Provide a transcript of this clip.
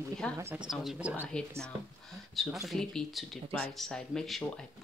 We have, and we go ahead now to flip it to the right side. Make sure I